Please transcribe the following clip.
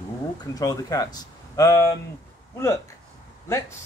Control the cats. Well, look, let's.